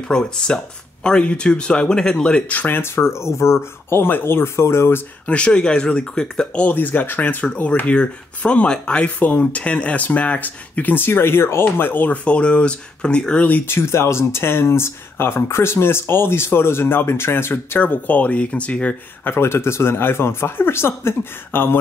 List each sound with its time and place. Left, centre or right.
0.1 s speech: centre
2.5 s speech: left
2.8 s speech: left
5.2 s speech: left
6.7 s speech: left
11.8 s speech: left
12.3 s speech: left
13.7 s speech: left
17.8 s speech: left
19.2 s speech: left